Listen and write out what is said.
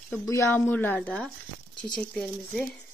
Ve bu yağmurlarda çiçeklerimizi